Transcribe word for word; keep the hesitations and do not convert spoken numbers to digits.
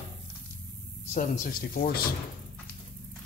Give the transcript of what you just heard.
seven sixty-fours.